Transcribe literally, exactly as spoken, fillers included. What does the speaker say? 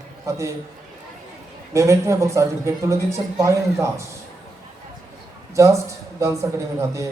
হাতে মেমেন্টো এবং সার্টিফিকেট তুলে দিচ্ছেন পায়েল দাস, জাস্ট ডান্স একাডেমির হাতে।